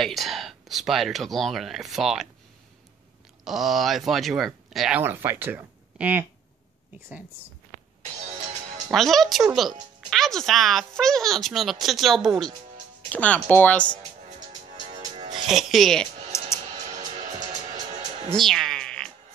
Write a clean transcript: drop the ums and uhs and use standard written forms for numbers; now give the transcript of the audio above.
The spider took longer than I thought. I thought you were... Hey, I want to fight too. Eh. Makes sense. Well, you're too late. I just hired three henchmen to kick your booty. Come on, boys. Yeah.